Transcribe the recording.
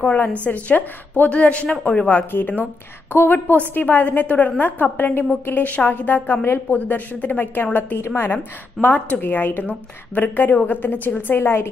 അനുസരിച്ച് പൊതുദർശനം ഒഴിവാക്കിയിരുന്നു. കോവിഡ് പോസിറ്റീവായതിനെ തുടർന്ന് കപ്പലണ്ടിമുക്കിലെ ഷാഹിദ കമലിൽ പൊതുദർശനത്തിന് വയ്ക്കാനുള്ള തീരുമാനം മാറ്റുകയായിരുന്നു. വൃക്ക രോഗത്തിന് ചികിത്സയിലായിരിക്കെ.